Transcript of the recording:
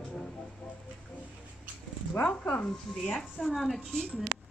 Welcome to the Accent on Achievement.